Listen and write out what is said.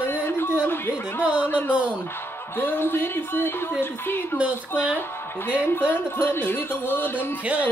All alone. Don't see no square. Then.